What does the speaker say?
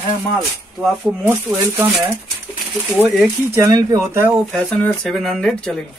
है माल तो आपको मोस्ट welcome है। तो वो एक ही चैनल पे होता है, वो fashion where 700 channel पे।